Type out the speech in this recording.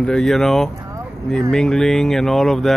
You know, the mingling and all of that.